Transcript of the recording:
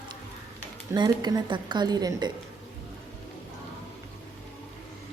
நறுக்கின தக்காளி 2.